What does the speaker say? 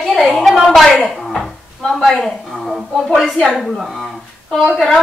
කියලා. ඒ හින්දා මං බය නෑ. මං බය නෑ. පොලිසිය යන්න පුළුවන්. කෝල් කරා.